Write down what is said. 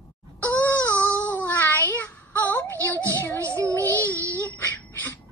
Ooh, I hope you choose me.